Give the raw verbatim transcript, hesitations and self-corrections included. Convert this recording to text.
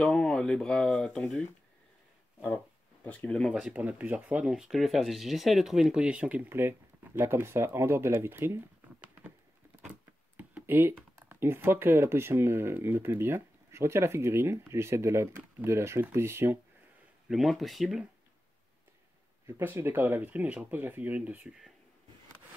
Temps, les bras tendus. Alors, parce qu'évidemment, on va s'y prendre plusieurs fois. Donc, ce que je vais faire, c'est j'essaie de trouver une position qui me plaît, là comme ça, en dehors de la vitrine. Et une fois que la position me, me plaît bien, je retire la figurine. J'essaie de la, de la changer de position le moins possible. Je place le décor de la vitrine et je repose la figurine dessus.